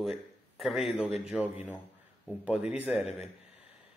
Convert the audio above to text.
Dove credo che giochino un po' di riserve.